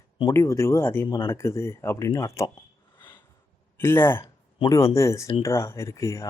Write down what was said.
முடி உதிர்வு அதிகமாக நடக்குது அப்படின்னு அர்த்தம். இல்லை முடி வந்து சென்டராக இருக்குது.